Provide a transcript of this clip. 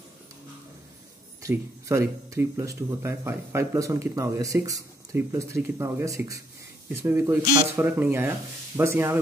3, sorry 3 plus 2 होता है 5, 5 plus 1 कितना हो गया 6, 3 प्लस 3 कितना हो गया 6। इसमें भी कोई खास फर्क नहीं आया, बस यहाँ पे।